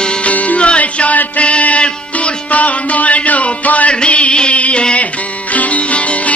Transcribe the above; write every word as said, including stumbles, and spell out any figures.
Në qatër kur s'pa më në parije.